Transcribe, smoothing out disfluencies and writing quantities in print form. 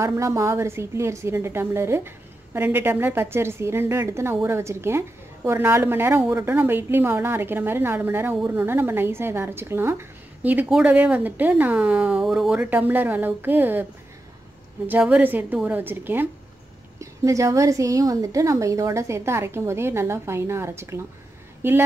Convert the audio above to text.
நார்மலாக மாவரிசி, இட்லி அரிசி 2 tumbler, 2 tumbler பச்சரிசி ரெண்டும் எடுத்து நான் ஊற வச்சுருக்கேன். ஒரு 4 மணி நேரம் ஊறட்டும். நம்ம இட்லி மாவெல்லாம் அரைக்கிற மாதிரி 4 மணி நேரம் ஊறணுன்னா நம்ம நைஸாக இதை அரைச்சிக்கலாம். இது கூடவே வந்துட்டு நான் ஒரு டம்ளர் அளவுக்கு ஜவ்வரிசி எடுத்து ஊற வச்சுருக்கேன். இந்த ஜவ்வரிசியையும் வந்துட்டு நம்ம இதோட சேர்த்து அரைக்கும் போதே நல்லா ஃபைனாக அரைச்சிக்கலாம். இல்லை.